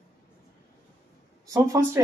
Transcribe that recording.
So first